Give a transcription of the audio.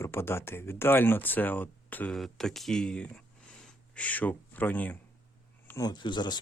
Пропадати. Ідеально це от такі, що проні. Ну, от зараз.